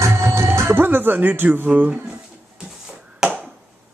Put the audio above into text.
We're putting this on YouTube, fool.